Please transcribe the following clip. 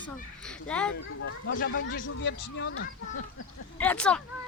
Może będziesz uwieczniona. Lecą.